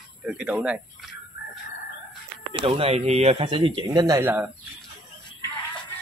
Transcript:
Từ cái trụ này. Cái trụ này thì Khải sẽ di chuyển đến đây là.